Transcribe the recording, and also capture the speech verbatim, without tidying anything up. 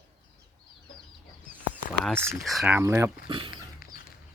ฟ้าสีครามเลยครับ